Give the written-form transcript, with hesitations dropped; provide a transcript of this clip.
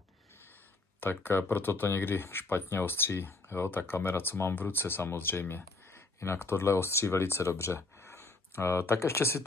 Tak proto to někdy špatně ostří, jo, ta kamera, co mám v ruce samozřejmě. Jinak tohle ostří velice dobře. Tak ještě si